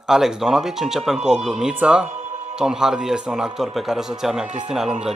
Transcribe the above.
Alex Donovici, începem cu o glumiță. Tom Hardy este un actor pe care soția mea, Cristina, îl.